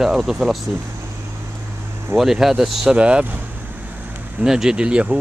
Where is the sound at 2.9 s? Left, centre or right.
Right.